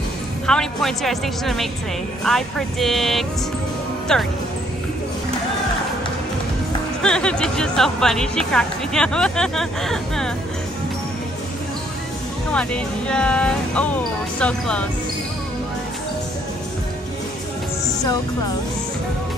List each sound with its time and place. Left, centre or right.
0.5 s speech: centre
7.0 s speech: centre
12.5 s speech: centre